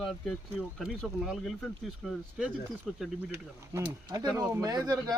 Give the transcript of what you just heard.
తెచ్చి కనీసం ఒక 4 ఎలిఫెంట్స్ తీసుకునే స్టేజ్కి తీసుకొచ్చండి ఇమీడియట్గా. అంటే నువ్వు మేజర్గా.